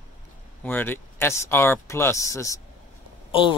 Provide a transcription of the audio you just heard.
Where the SR Plus is over.